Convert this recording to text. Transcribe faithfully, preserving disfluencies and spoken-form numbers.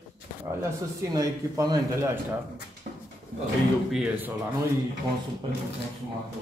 Alea să țină echipamentele astea. E U P S-ul ăla, nu-i consum pentru consumator.